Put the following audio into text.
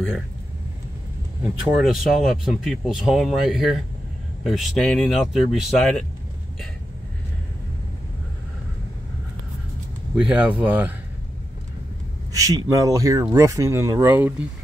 Here. And tore this all up. Some people's home right here. They're standing out there beside it. We have sheet metal here, roofing in the road.